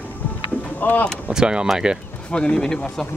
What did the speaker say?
Oh. What's going on, Micah? I fucking even hit myself.